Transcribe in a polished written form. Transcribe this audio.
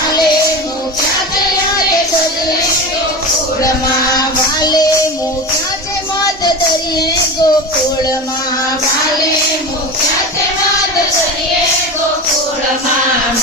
વાલે મૂક્યા છે માત દરિયે ગોકુળમાં, વાલે મૂક્યા છે માત દરિયે ગોકુળમાં. વાલે મૂક્યા છે માત દરિયે ગોકુળમાં.